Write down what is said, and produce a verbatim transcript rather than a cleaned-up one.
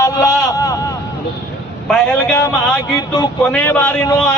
ಅಲ್ಲ. ಪಹಲ್ಗಾಮ್ ಆಗಿದ್ದು ಕೊನೆ ಬಾರಿನೂ.